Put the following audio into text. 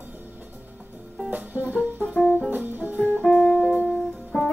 (no speech)